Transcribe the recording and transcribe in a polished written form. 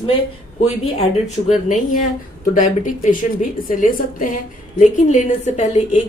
इसमें कोई भी एडेड शुगर नहीं है, तो डायबिटिक पेशेंट भी इसे ले सकते हैं। लेकिन लेने से पहले एक